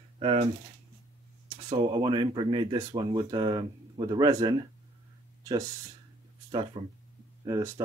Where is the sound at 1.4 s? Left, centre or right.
Right.